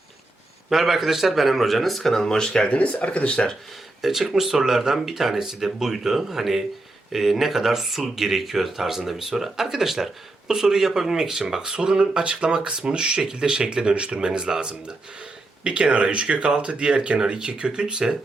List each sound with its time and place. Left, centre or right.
0.7 s speech: centre
2.2 s speech: left
2.6 s speech: left
4.0 s speech: centre; by 14.7 s right
15.6 s speech: right
17.2 s speech: right